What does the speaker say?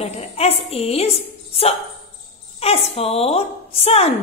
Letter S is S. S for sun.